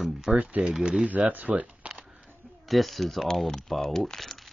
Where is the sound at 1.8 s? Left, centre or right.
Right.